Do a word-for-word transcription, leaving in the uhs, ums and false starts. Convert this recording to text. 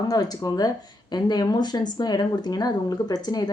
வச்சுக்கோங்க. எந்த எமோஷன்ஸ்க்கும் இடம் கொடுத்தீங்கன்னா அது உங்களுக்கு பிரச்சனை தான்.